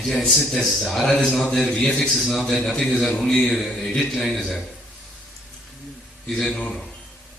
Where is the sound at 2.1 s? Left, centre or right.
Centre.